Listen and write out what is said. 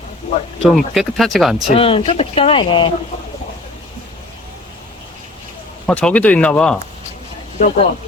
좀 깨끗하지가 않지. うん、ちょっと汚いね。 어, 저기도 있나 봐. どこ？